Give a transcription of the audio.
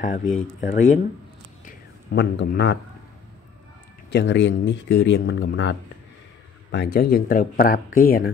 ថាវារាងមិនកំណត់។ អញ្ចឹងរាងនេះគឺរាងមិនកំណត់។ បាទ អញ្ចឹងយើងត្រូវប្រាប់គេអាហ្នឹង។